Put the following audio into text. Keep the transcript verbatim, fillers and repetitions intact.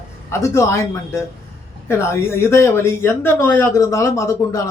அதுக்கு ஆயின்மெண்ட்டு, ஏன்னா இதய வலி, எந்த நோயாக இருந்தாலும் அதுக்குண்டான.